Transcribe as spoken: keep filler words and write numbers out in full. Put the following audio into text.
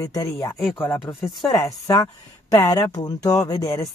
Segreteria e con la professoressa per appunto vedere.